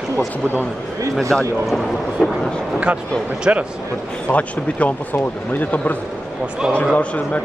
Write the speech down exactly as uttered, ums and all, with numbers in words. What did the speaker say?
Posle bude one medalje ovo, ono, gluposti, znaš. Kad to? Večeras? Pa sad će to biti on posle ovoga, ma ide to brzo. Posle ovoga. Čim završe meč.